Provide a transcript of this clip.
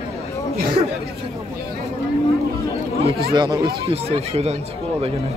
Ho'kizlarni o'tib ketsa, shu yerdan chiqib bo'ladi ekan.